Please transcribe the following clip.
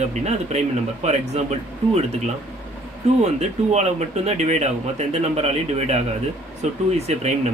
அப்படின்னா அது prime number. For example 2 எடுத்துக்கலாம். 2 வந்து 2வால் மட்டும்தான் டிவைட் ஆகும், மற்ற எந்த நம்பராலையும் டிவைட் ஆகாது. So 2 is a prime number.